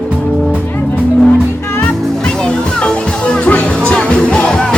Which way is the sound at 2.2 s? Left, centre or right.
Centre.